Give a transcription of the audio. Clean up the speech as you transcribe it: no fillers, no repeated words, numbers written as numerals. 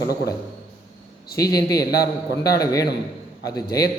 சொல்லக்கூடாது. ஸ்ரீ ஜெயந்தி எல்லாரும் கொண்டாட வேணும். அது.